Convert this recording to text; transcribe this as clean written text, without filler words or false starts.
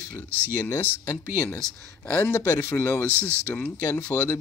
CNS and PNS, and the peripheral nervous system can further